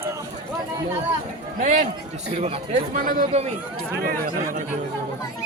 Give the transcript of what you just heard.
तेच म्हणत होतो मी.